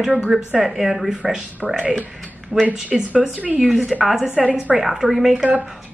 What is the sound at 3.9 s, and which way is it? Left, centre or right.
Speech, centre.